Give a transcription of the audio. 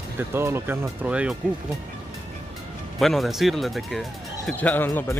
De todo lo que es nuestro bello Cuco. Bueno, decirles de que ya nos venimos.